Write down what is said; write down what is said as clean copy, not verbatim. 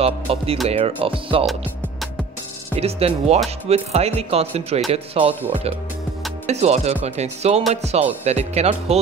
Top of the layer of salt. It is then washed with highly concentrated salt water. This water contains so much salt that it cannot hold.